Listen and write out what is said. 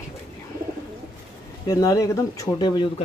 ये नर एकदम छोटे वजूद का।